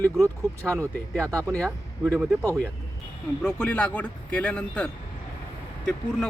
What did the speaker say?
Growth खूप छान होते, ते आता आपण ह्या व्हिडिओमध्ये पाहूयात. ब्रोकोली लागवड केल्यानंतर ते पूर्ण.